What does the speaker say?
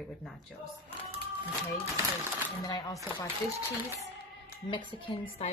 With nachos. Okay, so, and then I also bought this cheese, Mexican style.